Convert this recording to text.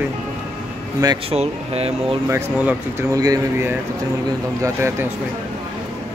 Max है mall, max mall अब तिरुमलगिरी में भी है, तो तिरुमलगिरी में तो हम जाते रहते हैं उसमें।